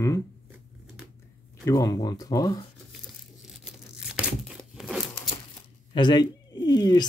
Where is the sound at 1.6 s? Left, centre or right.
Centre.